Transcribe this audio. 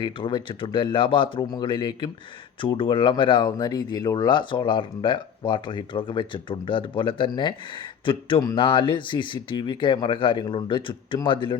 Heater വെച്ചിട്ടുണ്ട്. എല്ലാ ബാത്റൂമുകളിലേക്കും ചൂടുവെള്ളം വരാവുന്ന രീതിയിലുള്ള സോളാറിന്റെ വാട്ടർ ഹീറ്ററൊക്കെ വെച്ചിട്ടുണ്ട്. അതുപോലെ തന്നെ ചുറ്റും 4 CCTV camera കാര്യങ്ങളുണ്ട്. ചുറ്റും മതിലുണ്ട്.